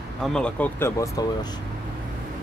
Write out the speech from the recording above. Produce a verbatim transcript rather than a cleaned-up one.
Amela, koliko tebi ostalo još?